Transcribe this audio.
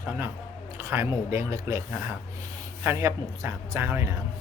เขาเนาะขายหมูเด้งเล็กๆนะคะ ถ้าเทียบหมูสามเจ้าเลยนะ